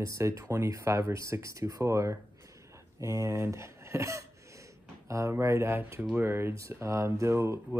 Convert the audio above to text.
It said 25 or 624, and right afterwards, there